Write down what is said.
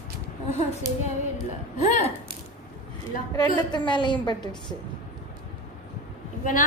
சரியாவே இல்லை. ரெண்டுத்து மேலேயும் பட்டுடுச்சு. இப்போ நான்.